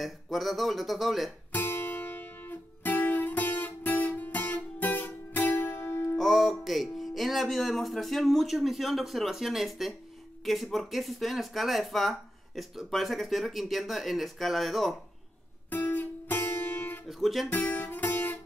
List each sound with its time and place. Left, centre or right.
0.0 s speech: centre
1.5 s music: left
6.1 s speech: centre
15.7 s music: left
17.0 s speech: centre
17.5 s music: left